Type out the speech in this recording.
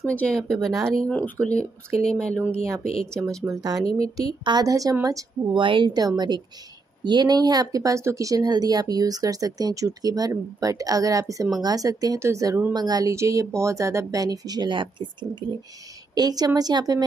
मैं जो यहाँ पे बना रही हूँ उसके लिए मैं लूँगी यहाँ पे 1 चम्मच मुल्तानी मिट्टी, आधा चम्मच वाइल्ड टर्मरिक। ये नहीं है आपके पास तो किचन हल्दी आप यूज़ कर सकते हैं चुटकी भर, बट अगर आप इसे मंगा सकते हैं तो ज़रूर मंगा लीजिए, ये बहुत ज़्यादा बेनिफिशियल है आपकी स्किन के लिए। 1 चम्मच यहाँ पे मैं